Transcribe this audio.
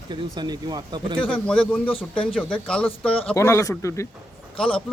इतक्या दिवसांनी किंवा आतापर्यंत? इतके मध्ये 2 दिवस सुट्ट्यांचे होते. कालच तर कोणाला सुट्टी होती? काल अपलोड.